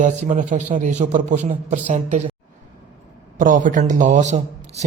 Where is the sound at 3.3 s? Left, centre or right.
Right.